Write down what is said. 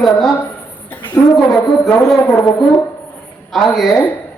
ತಿಳ್ಕೋಬೇಕು, ಗೌರವ ಕೊಡ್ಬೇಕು. ಹಾಗೆ.